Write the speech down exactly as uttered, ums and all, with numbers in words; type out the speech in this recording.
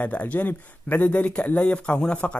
هذا الجانب. بعد ذلك لا يبقى هنا فقط.